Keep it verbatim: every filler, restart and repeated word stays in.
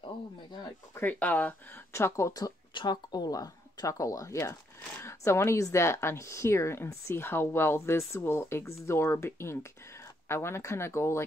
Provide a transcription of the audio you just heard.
Oh my god, uh, Choco, Chocola, Chocola, yeah. So I want to use that on here and see how well this will absorb ink. I want to kind of go like